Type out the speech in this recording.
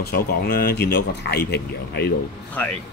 所講啦，見到一個太平洋喺度。